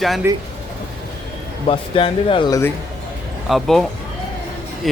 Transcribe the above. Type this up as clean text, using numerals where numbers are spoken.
Bus സ്റ്റാൻഡിലുള്ളത്. അപ്പോൾ.